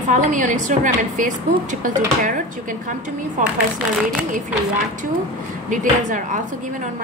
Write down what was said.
Follow me on Instagram and Facebook, 222 Tarot. You can come to me for personal reading if you want to. Details are also given on my